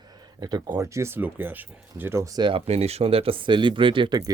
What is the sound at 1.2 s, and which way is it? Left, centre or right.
Speech, right.